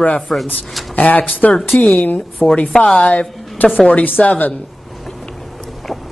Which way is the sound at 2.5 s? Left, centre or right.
Left.